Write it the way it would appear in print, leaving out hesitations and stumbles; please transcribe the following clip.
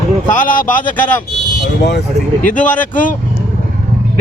చాలా బాధాకరం. ఇదివరకు.